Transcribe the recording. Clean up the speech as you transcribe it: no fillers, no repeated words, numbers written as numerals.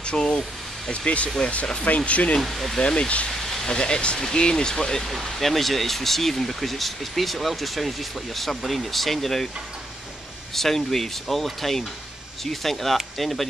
Control is basically a sort of fine tuning of the image as it hits the gain is what the image that it's receiving, because it's basically ultrasound is just like your submarine, it's sending out sound waves all the time. So you think of that, anybody.